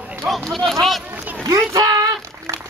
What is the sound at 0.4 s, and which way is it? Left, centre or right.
Speech, centre.